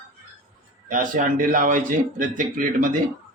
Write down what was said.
हे असे अंडे लावायचे प्रत्येक प्लेटमध्ये.